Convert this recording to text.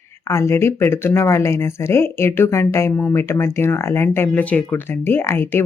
Already పెడుతున్న వాళ్ళైనా సరే ఎటు కాని టైము మిట్ట మధ్యాహ్నం అలాంటి టైంలో చేయకూడదండి. అయితే.